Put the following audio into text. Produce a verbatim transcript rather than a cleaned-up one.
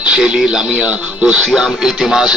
Shelley, Lamia ও সিয়াম Iltimas.